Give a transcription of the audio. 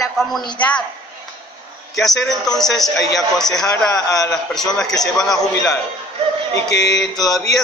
La comunidad. ¿Qué hacer entonces y aconsejar a las personas que se van a jubilar y que todavía